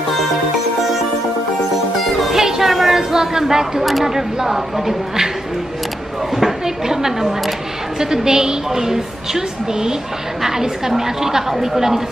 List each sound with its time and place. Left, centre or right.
2.3 s music: centre
2.7 s a sound: centre
3.0 s a woman's voice: centre
6.3 s a woman's voice: centre